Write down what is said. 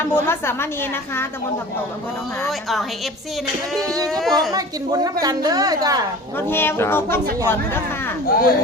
ตำบลวัดสามณีนะคะตำบลผักตบอำเภอหนองหานออกให้ FC นะ ที่26มากินบุญน้ำกันเด้อจ้า รถแห่พวกความสปอร์ตมาแล้วค่ะ บุญ